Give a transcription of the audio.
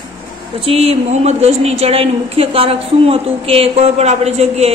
પછી મોહમ્મદ ગઝની ચડાઈનું મુખ્ય કારક શું હતું? કે કોઈ પણ આપણી જગ્યાએ.